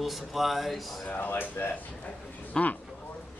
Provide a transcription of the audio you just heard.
Supplies. Yeah, I like that.